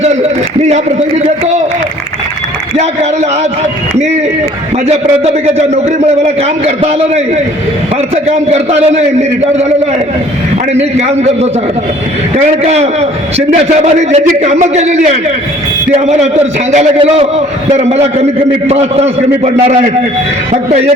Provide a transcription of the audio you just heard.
मी या प्रसंगी देतो. या कारण आज मी माझ्या प्राध्यापकाच्या नोकरीमुळे मला काम करता आलं नाही, फारसं काम करता आलं नाही. मी रिटायर झालेलो आहे आणि मी काम करतो सर. कारण का शिंदे साहेबांनी जे जी कामं केलेली आहेत ती आम्हाला तर सांगायला गेलो तर मला कमीत कमी 5 तास कमी पडणार आहेत. फक्त एक.